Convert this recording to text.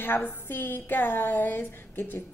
Have a seat, guys. Get your